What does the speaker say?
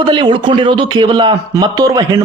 ಉಳ್ಕೊಂಡಿರೋದು ಕೇವಲ ಮತ್ತೋರ್ವ ಹೆಣ್ಣು.